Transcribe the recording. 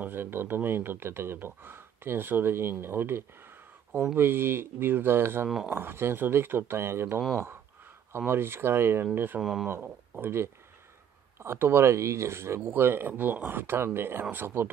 ドメイン取ってたけど、転送できんで、ほいで、ホームページビルダー屋さんの転送できとったんやけども、あまり力入れんで、そのまま、ほいで、後払いでいいですね。5回分、ただで、サポート。